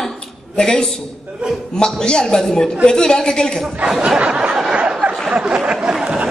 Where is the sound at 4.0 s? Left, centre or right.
Right.